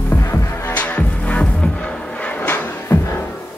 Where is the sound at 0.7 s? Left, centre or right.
Left.